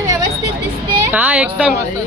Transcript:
व्यवस्थित दिसते? हा, एकदम.